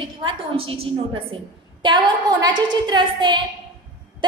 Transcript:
किंवा 200ची नोट असेल, त्यावर कोणाचे चित्र असते?